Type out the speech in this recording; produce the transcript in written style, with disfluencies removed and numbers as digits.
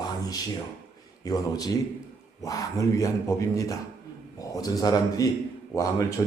왕이시여, 이건 오직 왕을 위한 법입니다. 모든 사람들이 왕을